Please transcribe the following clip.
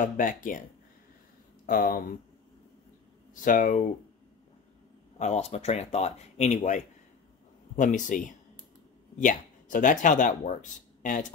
Back in. So I lost my train of thought. Anyway, let me see. Yeah, so that's how that works. And it's